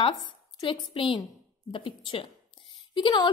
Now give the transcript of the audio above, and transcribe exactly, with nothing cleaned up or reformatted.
To explain the picture. You can also